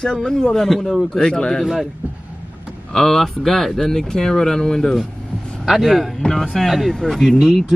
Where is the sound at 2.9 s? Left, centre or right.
Centre.